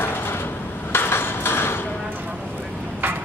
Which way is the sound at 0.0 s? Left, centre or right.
Left.